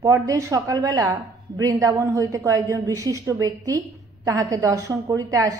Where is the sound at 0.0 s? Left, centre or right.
Centre.